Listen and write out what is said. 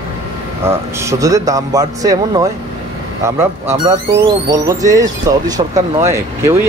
শুধু যে দাম বাড়ছে এমন নয়, আমরা তো বলবো যে সৌদি সরকার নয়, কেউই।